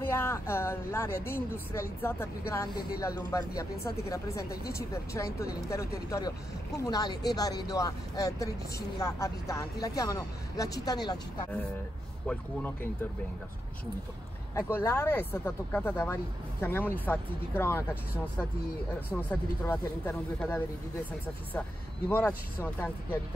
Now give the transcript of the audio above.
L'area deindustrializzata più grande della Lombardia, pensate che rappresenta il 10% dell'intero territorio comunale e Varedo ha 13.000 abitanti. La chiamano la città nella città. Qualcuno che intervenga subito. Ecco, l'area è stata toccata da vari, chiamiamoli fatti di cronaca, sono stati ritrovati all'interno due cadaveri di due senza fissa dimora, ci sono tanti che abitano.